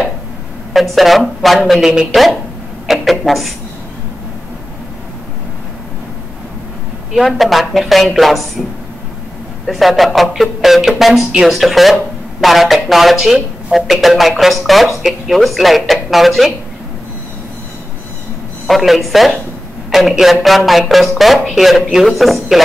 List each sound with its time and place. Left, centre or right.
0.7 s speech: centre
7.2 s speech: centre
9.7 s speech: centre
18.7 s speech: centre